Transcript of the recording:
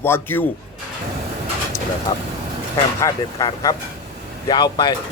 วากิว นะครับห้ามพลาดเด็ดขาดครับ ยาวไป